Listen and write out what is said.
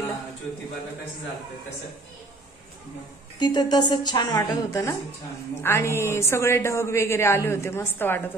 ज्योतिबाला कसं झालं तसं. तिथं तसंच छान वाटत होतं ना? छान. आणि सगळे ढग वगैरे आले होते, मस्त वाटत.